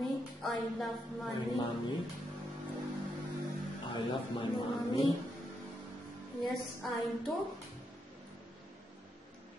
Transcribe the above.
I love My mommy. Mommy. I love my mommy. Yes, I do.